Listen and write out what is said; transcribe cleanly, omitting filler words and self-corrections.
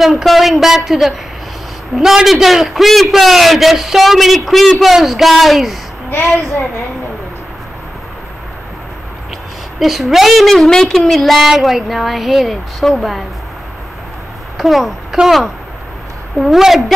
I'm going back to the... Not if there's a creeper! There's so many creepers, guys! There's an enderman. This rain is making me lag right now. I hate it so bad. Come on, come on. What?